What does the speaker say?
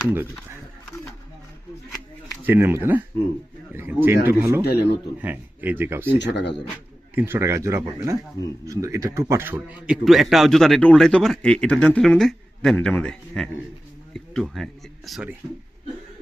সুন্দর জুতা, চেনের মধ্যে না? হুম। দেখেন, চেনটা ভালো। স্টাইলে নতুন। হ্যাঁ, এই যে গাউসিয়া। 300 টাকা জোড়া। 300 টাকা জোড়া পড়বে না? সুন্দর। এটা টু পার্ট সোল। একটু একটা জুতার এটা উল্টাই তো আবার, এটা দেন তো এটার মধ্যে দেন, এটার মধ্যে। হ্যাঁ, একটু, হ্যাঁ, সরি।